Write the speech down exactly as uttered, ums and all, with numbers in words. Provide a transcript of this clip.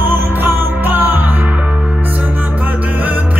Comprends pas, ça n'a pas de prix.